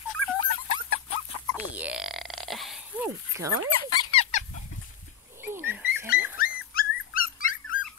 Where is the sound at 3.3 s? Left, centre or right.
Centre.